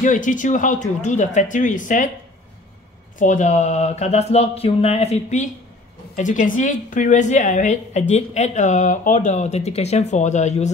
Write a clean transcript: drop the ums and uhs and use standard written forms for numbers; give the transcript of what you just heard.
Here I teach you how to do the factory reset for the Kadaslog Q9 FEP. As you can see, previously I did add all the authentication for the user.